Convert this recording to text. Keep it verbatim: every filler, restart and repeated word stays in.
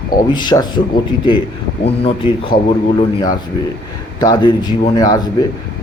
অবিশ্বাস্য গতিতে উন্নতির খবরগুলো নিয়ে আসবে। তাদের জীবনে আসবে।